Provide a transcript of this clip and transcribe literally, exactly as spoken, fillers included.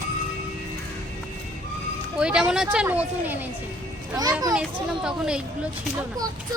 ওইটা মনে হচ্ছে নতুন এনেছে, আমরা যখন এসেছিলাম তখন এইগুলো ছিল না।